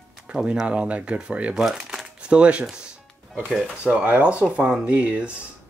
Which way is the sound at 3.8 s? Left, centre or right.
Centre.